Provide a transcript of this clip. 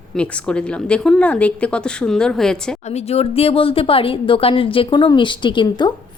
Mix করে দিলাম। দেখুন না দেখতে কত সুন্দর হয়েছে। আমি জোর দিয়ে বলতে পারি দোকানের যে কোনো মিষ্টি কিন্তু